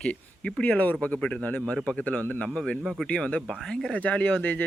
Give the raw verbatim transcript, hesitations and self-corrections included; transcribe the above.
இப்படியெல்லாம் ஒரு பக்கம் போயிட்டு இருந்தாலும் மறுபக்கத்தில் வந்து நம்ம வெண்மா குட்டியும் வந்து பயங்கர ஜாலியாக வந்து என்ஜாய்.